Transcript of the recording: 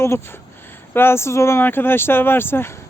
Olup rahatsız olan arkadaşlar varsa.